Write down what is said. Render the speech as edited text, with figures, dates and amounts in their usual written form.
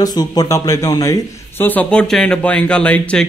Super టాప్లు అయితే ఉన్నాయి. So support చేయండి అబ్బా, ఇంకా లైక్.